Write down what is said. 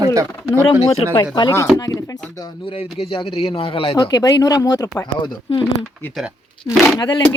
130 ರೂಪಾಯಿ. ಕ್ವಾಲಿಟಿ ಚೆನ್ನಾಗಿದೆ ಫ್ರೆಂಡ್ಸ್. ಒಂದು 150 ಕೆಜಿ ಆಗಿದ್ರೆ ಏನು ಆಗಲ್ಲ ಇದು. ಓಕೆ, ಬರೀ 130 ರೂಪಾಯಿ. ಹೌದು. ಹ್ಞೂ ಹ್ಞೂ ಈ ತರ. ಅದ್ರಲ್ಲಿ ನಿಮಗೆ.